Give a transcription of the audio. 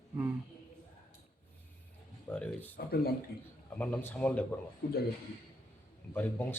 হুম। বাড়ি ওই। আপনার নাম কি? আমার নাম শ্যামল দেববর্মা। কোন জায়গায় বাড়ি? বাড়ি বংশ।